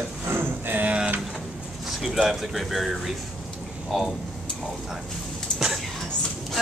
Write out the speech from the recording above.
And scuba dive the Great Barrier Reef all the time. Yes.